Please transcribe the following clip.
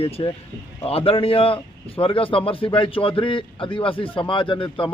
છે. આદરણીય સ્વર્ગસ્થ અમરસિંહભાઈ ચૌધરી આદિવાસી સમાજ અને તમામ.